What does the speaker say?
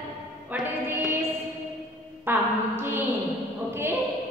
What is this? Pumpkin. Okay.